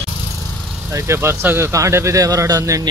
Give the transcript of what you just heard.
ಐತೆ ಬರ್ಸಾಗ ಕಾಂಡೆ ಬಿದೆ ಬರಡ.